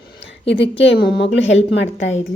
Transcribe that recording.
ಇದಕ್ಕೆ ಮೊಮ್ಮಗಳು ಹೆಲ್ಪ್ ಮಾಡ್ತಾಯಿದ್ಲು.